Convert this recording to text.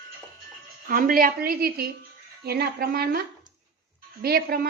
આંબલી આપણે લીધી હતી એના પ્રમાણમાં બે પ્રમાણ.